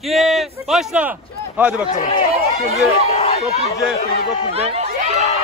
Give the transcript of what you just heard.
2, başla. Hadi bakalım. Şimdi 9C sınıfı 9B.